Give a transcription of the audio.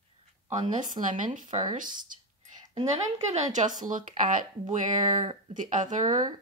on this lemon first. And then I'm gonna just look at where the other